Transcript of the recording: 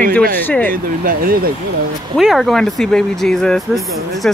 Ain't doing shit. We are going to see baby Jesus. This is just.